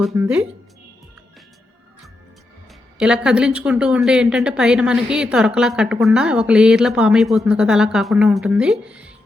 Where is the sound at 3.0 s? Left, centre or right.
Centre.